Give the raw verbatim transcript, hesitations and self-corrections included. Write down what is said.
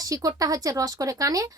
শিকড়টা হচ্ছে রস করে কানে।